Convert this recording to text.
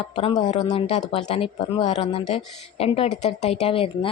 അപ്പുറം വേറൊന്നുണ്ട്, അതുപോലെ തന്നെ ഇപ്പുറം വേറൊന്നുണ്ട്. രണ്ടും അടുത്തടുത്തായിട്ടാണ് വരുന്നത്.